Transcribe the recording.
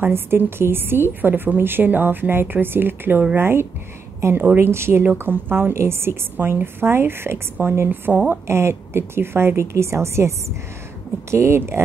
Constant Kc for the formation of nitrosyl chloride and orange yellow compound is 6.5 exponent 4 at 35 degrees Celsius. Okay,